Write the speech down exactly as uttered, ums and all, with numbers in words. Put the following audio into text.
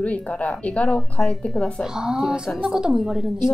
いから絵柄を変えてくださいって言われたんです。そんなことも言われるんですね。言